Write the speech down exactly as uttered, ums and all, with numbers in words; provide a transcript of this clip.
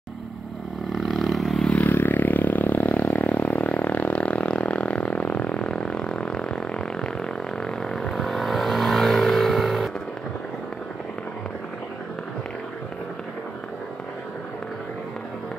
(no speech)